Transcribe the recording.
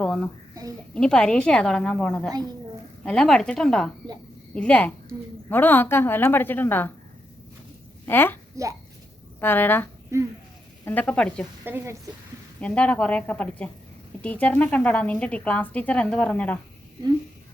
പോകുന്നു. ഇനി പരീക്ഷയാ തുടങ്ങാൻ പോണത്. എല്ലാം പഠിച്ചിട്ടുണ്ടോ? ഇല്ലേ? ഇങ്ങോട്ട് നോക്കാം, എല്ലാം പഠിച്ചിട്ടുണ്ടോ? ഏ, പറയടാ, എന്തൊക്കെ പഠിച്ചു? എന്താടാ കുറേയൊക്കെ പഠിച്ചേ? ടീച്ചറിനെ കണ്ടോടാ? നിന്റെ ക്ലാസ് ടീച്ചർ എന്ത് പറഞ്ഞടാ?